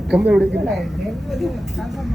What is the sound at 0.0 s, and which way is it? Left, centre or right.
Speech, centre.